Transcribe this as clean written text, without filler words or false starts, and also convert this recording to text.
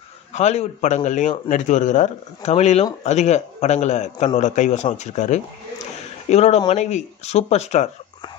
Hollywood படங்கள்லையும் நடித்து வருகிறார். தமிழிலும் அதிக படங்களை தன்னோட கைவசம் வச்சுருக்காரு. இவரோட மனைவி சூப்பர் ஸ்டார்.